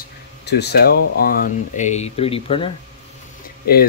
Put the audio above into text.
to sell on a 3D printer is